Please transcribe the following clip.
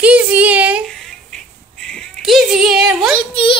कीजिए, कीजिए, बोल।